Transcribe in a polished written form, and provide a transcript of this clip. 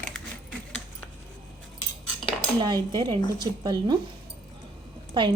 ఇలా అయితే రెండు చిప్పలను పైన.